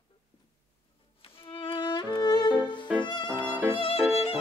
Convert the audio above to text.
(no speech)